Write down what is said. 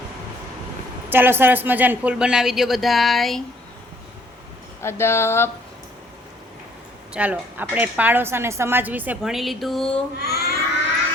ચાલો, સરસ મજાનું ફૂલ બનાવી દો બધાય. અદબ. ચાલો, આપણે પાડોશ અને સમાજ વિશે ભણી લીધું.